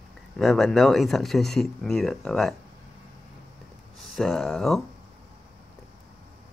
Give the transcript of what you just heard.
Remember, no instruction sheet needed, alright? So.